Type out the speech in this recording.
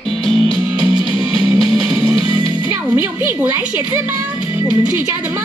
让我们用屁股来写字吧。我们这家的猫。